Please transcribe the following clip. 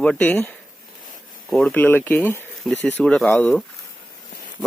కాబట్టి కోడి పిల్లలకి డిసీజ్ కూడా రాదు.